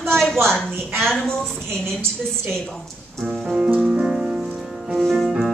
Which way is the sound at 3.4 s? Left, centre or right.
Right.